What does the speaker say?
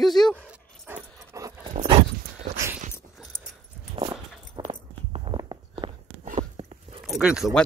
You? Don't get into the wet.